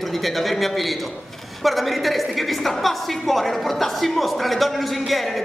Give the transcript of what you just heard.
Di te d'avermi avvilito. Guarda, meritereste che vi strappassi il cuore, lo portassi in mostra alle donne lusinghiere, le